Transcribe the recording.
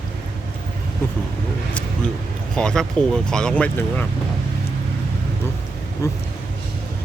อื้อหือขอสักภูขอสักเม็ดหนึ่งครับ